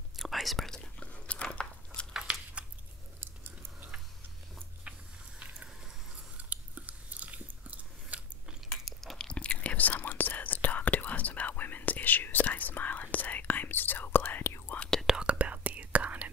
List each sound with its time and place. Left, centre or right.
0.2 s whispering: centre
1.0 s biting: left
2.3 s a sound: centre
3.2 s chewing: right
4.9 s a sound: right
6.3 s chewing: right
8.8 s chewing: centre
9.3 s whispering: centre; by 14.8 s left
15.0 s whispering: centre
15.3 s whispering: right